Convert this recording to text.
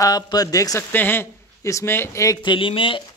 आप देख सकते हैं इसमें एक थैली में।